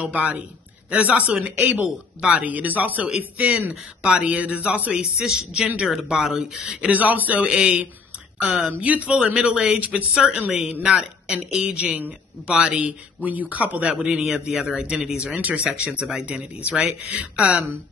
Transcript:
Body. That is also an able body. It is also a thin body. It is also a cisgendered body. It is also a youthful or middle-aged, but certainly not an aging body when you couple that with any of the other identities or intersections of identities, right?